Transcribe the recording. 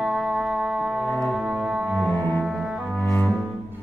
(no speech)